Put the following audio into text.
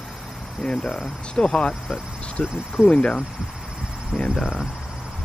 And still hot, but still cooling down. And